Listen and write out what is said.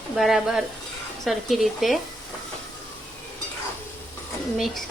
બરાબર સરખી રીતે મિક્સ.